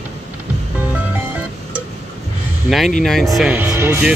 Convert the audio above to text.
99 cents. We'll get